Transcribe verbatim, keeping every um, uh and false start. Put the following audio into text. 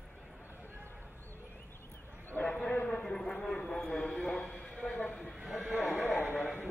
Alors, pour qui nous propose donc le numéro cinquante-six, Hunter Ward.